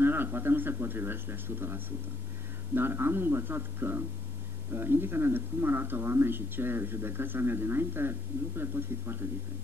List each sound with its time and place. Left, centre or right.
0.0 s speech: right